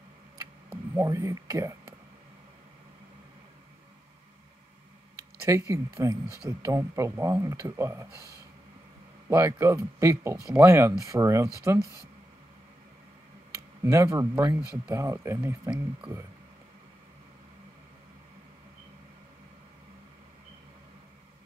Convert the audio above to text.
the more you get. Taking things that don't belong to us, like other people's land, for instance, never brings about anything good.